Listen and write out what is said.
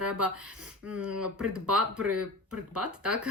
Треба придбати, так?